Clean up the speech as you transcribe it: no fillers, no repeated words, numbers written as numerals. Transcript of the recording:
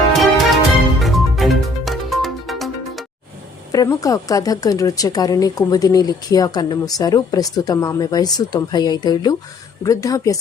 ప్రముఖ కథక్ నృత్యకారిణి కుముదిని లిఖియా కన్నుమూశారు. ప్రస్తుతం ఆమె వయస్సు 95 ఏళ్లు. వృద్ధాప్య